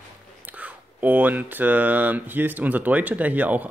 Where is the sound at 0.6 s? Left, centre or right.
Right.